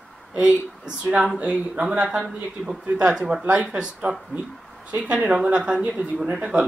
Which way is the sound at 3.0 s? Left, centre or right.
Centre.